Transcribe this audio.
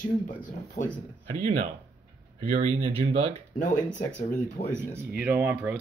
June bugs are not poisonous. How do you know? Have you ever eaten a June bug? No insects are really poisonous. You don't want protein?